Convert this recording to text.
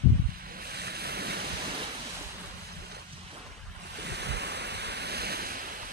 (no speech)